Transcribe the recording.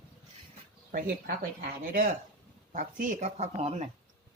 ไปเฮ็ดผักไปถ่ายได้เด้อผักซี่กับผักหอมน่ะ